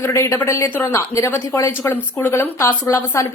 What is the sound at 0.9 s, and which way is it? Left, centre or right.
A woman's voice, left.